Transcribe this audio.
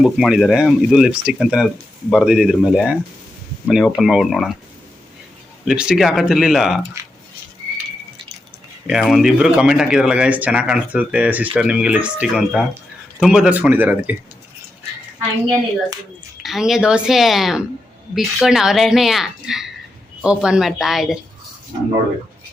Book ಮಾಡಿದ್ದಾರೆ. ಇದು lipstick ಅಂತಲೇ ಬರ್ದಿದೆ ಇದ್ರ ಮೇಲೆ. ಬನ್ನಿ, ಓಪನ್ ಮಾಡ್ಬಿಟ್ಟು ನೋಡೋಣ. ಲಿಪ್ಸ್ಟಿಕ್ ಹಾಕತ್ತಿರ್ಲಿಲ್ಲ. ಒಂದಿಬ್ರು ಕಮೆಂಟ್ ಹಾಕಿದ್ರಲ್ಲ ಗೈಸ್, ಚೆನ್ನಾಗಿ ಕಾಣಿಸುತ್ತೆ ಸಿಸ್ಟರ್ ನಿಮಗೆ ಲಿಪ್ಸ್ಟಿಕ್ ಅಂತ. ತುಂಬ ತರ್ಸ್ಕೊಂಡಿದ್ದಾರೆ ಅದಕ್ಕೆ. ಹಂಗೇನಿಲ್ಲ, ಸುಮ್ಮನೆ ಹಂಗೆ ದೋಸೆ ಬಿಟ್ಕೊಂಡು ಅವರೇನೆ ಓಪನ್ ಮಾಡ್ತಾ ಇದ್ದಾರೆ. ನಾನ್ ನೋಡ್ಬೇಕು.